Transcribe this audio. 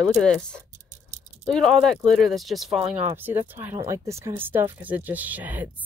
Look at this. Look at all that glitter that's just falling off. See, that's why I don't like this kind of stuff, because it just sheds.